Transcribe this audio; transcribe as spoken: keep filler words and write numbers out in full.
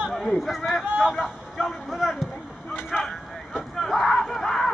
Shoulder, shoulder, put in.